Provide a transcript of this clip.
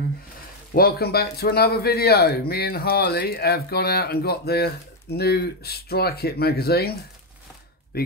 Welcome back to another video. Me and Harley have gone out and got the new Strike It magazine.